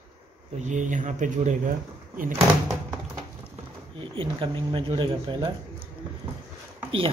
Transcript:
तो ये यहाँ पे जुड़ेगा, इनकमिंग में जुड़ेगा पहला।